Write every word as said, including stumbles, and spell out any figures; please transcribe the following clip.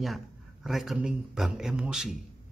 Rekening bank emosi.